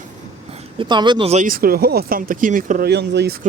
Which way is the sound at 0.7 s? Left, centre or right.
Centre.